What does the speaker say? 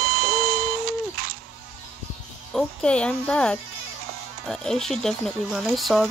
Okay, I'm back. I should definitely run. I saw